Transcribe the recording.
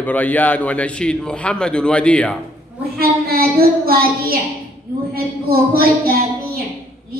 ريان ونشيد محمد وديع. محمد وديع يحبه الجميع.